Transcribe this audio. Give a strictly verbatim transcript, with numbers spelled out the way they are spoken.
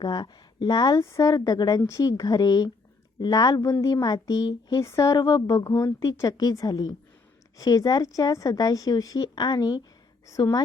लालसर दगडांची घरे, लालबुंदी माती हे सर्व बघून ती चकित झाली. शेजारच्या सदाशिवशी आणि सुमा.